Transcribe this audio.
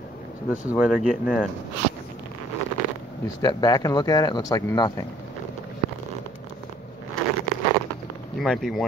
So this is where they're getting in. You step back and look at it, it looks like nothing. You might be